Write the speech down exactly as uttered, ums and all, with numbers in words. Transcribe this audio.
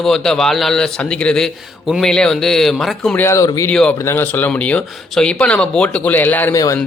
அனுபவத்தை வாழ்நாளில் சந்திக்கிறது உண்மையிலே வந்து மறக்க முடியாத ஒரு வீடியோ அப்படி தாங்க சொல்ல முடியும். ஸோ இப்போ நம்ம போட்டுக்குள்ளே எல்லாருமே வந்து.